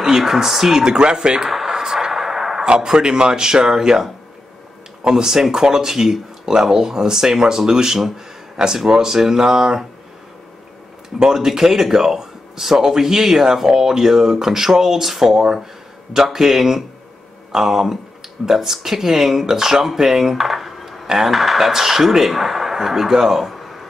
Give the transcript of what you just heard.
You can see the graphic are pretty much on the same quality level, on the same resolution as it was in about a decade ago. So over here you have all your controls for ducking, that's kicking, that's jumping, and that's shooting. Here we go.